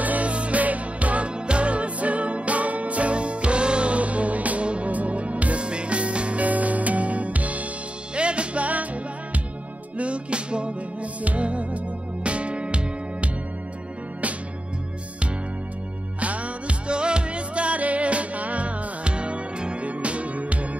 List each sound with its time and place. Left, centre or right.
0.0 s music: right
9.9 s music: right
16.2 s music: right